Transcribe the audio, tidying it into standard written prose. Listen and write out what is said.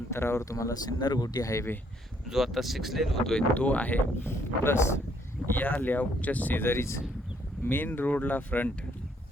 अंतरावर तुम्हाला सिन्नर घोटी हायवे जो आता 6 लेन होतोय तो आहे. प्लस या लेआउटच्या शेजारीच मेन रोडला फ्रंट.